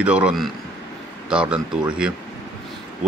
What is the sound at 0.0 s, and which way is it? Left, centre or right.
Speech, centre.